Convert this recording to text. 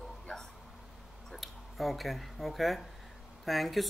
Yeah, that's it. Okay. Thank you.